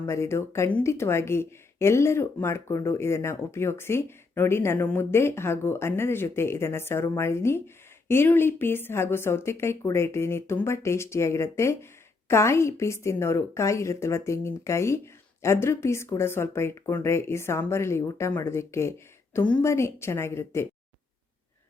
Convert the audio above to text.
ಸಾಂಬಾರಿದು ಖಂಡಿತವಾಗಿ ಎಲ್ಲರೂ ಮಾಡಿಕೊಂಡು ಇದನ್ನು ಉಪಯೋಗಿಸಿ ನೋಡಿ. ನಾನು ಮುದ್ದೆ ಹಾಗೂ ಅನ್ನದ ಜೊತೆ ಇದನ್ನು ಸರ್ವ್ ಮಾಡಿದ್ದೀನಿ. ಈರುಳ್ಳಿ ಪೀಸ್ ಹಾಗೂ ಸೌತೆಕಾಯಿ ಕೂಡ ಇಟ್ಟಿದ್ದೀನಿ, ತುಂಬ ಟೇಸ್ಟಿಯಾಗಿರುತ್ತೆ. ಕಾಯಿ ಪೀಸ್ ತಿನ್ನೋರು, ಕಾಯಿ ಇರುತ್ತಲ್ವ ತೆಂಗಿನಕಾಯಿ, ಅದ್ರ ಪೀಸ್ ಕೂಡ ಸ್ವಲ್ಪ ಇಟ್ಕೊಂಡ್ರೆ ಈ ಸಾಂಬಾರಲ್ಲಿ ಊಟ ಮಾಡೋದಕ್ಕೆ ತುಂಬಾ ಚೆನ್ನಾಗಿರುತ್ತೆ.